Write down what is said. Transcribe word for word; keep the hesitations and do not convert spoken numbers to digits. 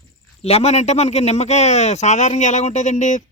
Lemon అంటే మనకి నిమ్మకాయ సాధారణంగా ఎలా ఉంటుందండి?